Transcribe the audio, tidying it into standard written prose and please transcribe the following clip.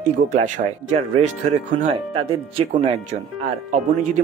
Ego class হয়, যার রেশ ধরে খুন হয় তাদের যে কোনো একজন। আর অবনী যদি